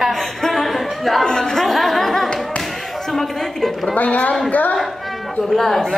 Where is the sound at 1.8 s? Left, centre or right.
Centre.